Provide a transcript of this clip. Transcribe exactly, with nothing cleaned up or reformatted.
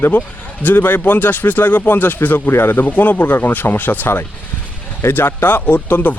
দেবো। যদি ভাই পঞ্চাশ পিস লাগবে, পঞ্চাশ পিসও কুরিয়ারে দেবো, কোনো প্রকার কোনো সমস্যা ছাড়াই। এই জাতটা অত্যন্ত।